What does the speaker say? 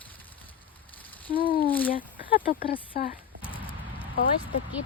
Ну, яка то краса. Ось такі.